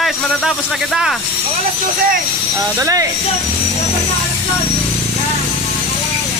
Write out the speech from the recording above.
Guys, matatapos na kita. Mga alas 12! Ah, dali.